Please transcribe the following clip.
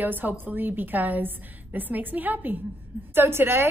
hopefully, because this makes me happy. So today